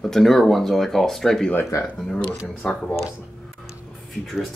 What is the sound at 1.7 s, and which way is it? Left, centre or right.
Speech, left.